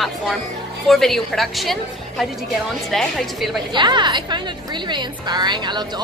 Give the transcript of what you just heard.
Platform for video production. How did you get on today? How did you feel about the conference? Yeah, I found it really, really inspiring. I loved